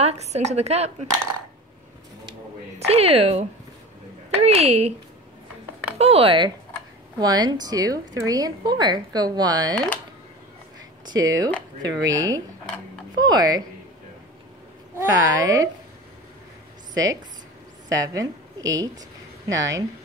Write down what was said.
Box into the cup. 2, 3, 4. 1, 2, 3, and 4. Go 1, 2, 3, 4, 5, 6, 7, 8, 9,